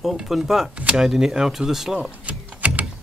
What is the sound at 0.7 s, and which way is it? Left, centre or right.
Speech, centre.